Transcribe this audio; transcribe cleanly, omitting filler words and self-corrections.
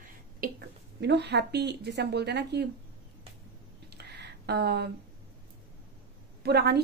एक हैप्पी, जिसे हम बोलते हैं ना कि पुरानी।